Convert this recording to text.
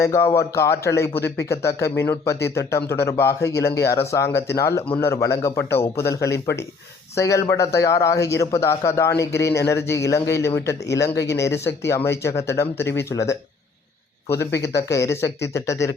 Megawatt ஆற்றலை புதுப்பிக்கத்தக்க மின் உற்பத்தி திட்டம் தொடர்பாக இலங்கை அரசாங்கத்தினால் முன்னர் வழங்கப்பட்ட ஒப்புதல்களின்படி செயல்பட தயாராக இருப்பதாக அதானி green energy இலங்கை லிமிடெட் இலங்கையின் எரிசக்தி அமைச்சகத்திடம் தெரிவித்துள்ளது. புதுப்பிக்கத்தக்க எரிசக்தி திட்டத்திற்கு.